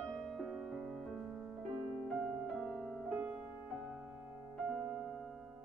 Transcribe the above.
(no speech)